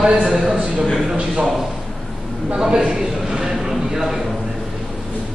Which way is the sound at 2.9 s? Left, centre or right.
Centre.